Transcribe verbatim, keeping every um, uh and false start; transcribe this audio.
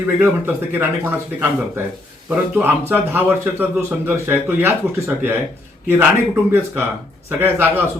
वेगळं म्हटलं असतं की राणे कोणासाठी काम करतायत, परंतु आमचा दहा वर्षाचा जो संघर्ष आहे तो याच गोष्टीसाठी आहे की राणे कुटुंबीयच का, सगळ्या जागा असू.